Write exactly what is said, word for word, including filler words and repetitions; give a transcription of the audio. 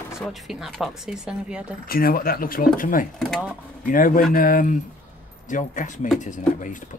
So what do you think that box is then? Have you had a... Do you know what that looks like to me? What? You know when um, the old gas meters and that, where you used to put